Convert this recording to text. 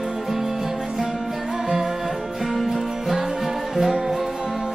れました。ママの。